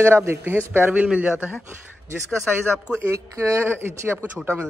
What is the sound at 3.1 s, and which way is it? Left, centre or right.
Speech, right.